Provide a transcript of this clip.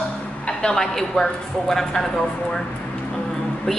I felt like it worked for what I'm trying to go for. But